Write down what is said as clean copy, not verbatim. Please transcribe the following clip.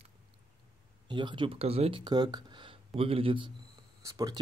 Я хочу показать, как выглядит спортивный.